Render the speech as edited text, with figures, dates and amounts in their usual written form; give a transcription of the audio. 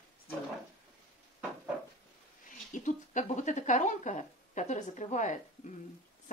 Сделаем. И тут как бы вот эта коронка, которая закрывает